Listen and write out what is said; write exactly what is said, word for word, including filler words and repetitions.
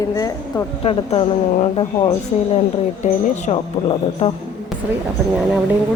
ഇതിന്റെ തൊട്ടടുത്താണ് ഞങ്ങളുടെ wholesale and retail ഷോപ്പുള്ളത് കേട്ടോ. ഫ്രീ. അപ്പം ഞാൻ അവിടെയും കൂടി.